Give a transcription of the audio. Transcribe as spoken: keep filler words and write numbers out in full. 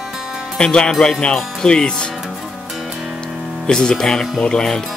And land right now, please. This is a panic mode land.